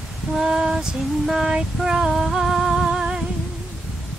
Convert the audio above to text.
Was in my prime.